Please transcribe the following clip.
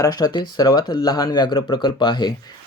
महाराष्ट्रातील सर्वात लहान व्याघ्र प्रकल्प आहे.